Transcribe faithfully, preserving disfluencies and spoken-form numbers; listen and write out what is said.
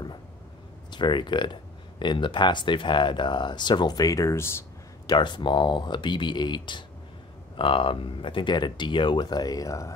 It's very good. In the past, they've had uh, several Vaders, Darth Maul, a B B eight. Um, I think they had a Dio with a uh,